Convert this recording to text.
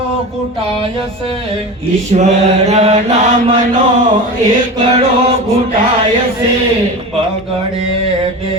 ઘૂંટાય છે. ઈશ્વર નામનો એકડો ઘૂંટાય છે. બગડે.